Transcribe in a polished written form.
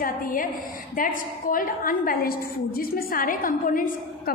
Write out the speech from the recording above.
जाती है, that's called unbalanced food, जिसमें सारे कंपोनेंट्स।